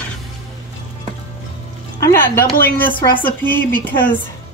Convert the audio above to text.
I'm not doubling this recipe because